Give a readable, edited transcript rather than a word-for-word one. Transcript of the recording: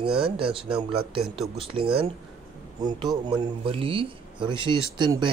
Dan sedang berlatih untuk Gusti Lengan untuk membeli resistance band.